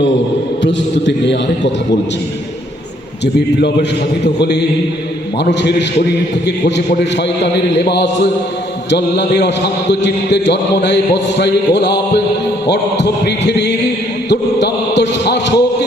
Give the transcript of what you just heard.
প্রস্তুতি নেয়ার কথা বলছি। যে বিপ্লব সাধিত হলে মানুষের শরীর থেকে খসে পড়ে শয়তানের লেবাস, জল্লাদের অশান্ত চিত্তে জন্ম নেয় বস্রাই গোলাপ, অর্থ পৃথিবীর দুর্দান্ত শাসক।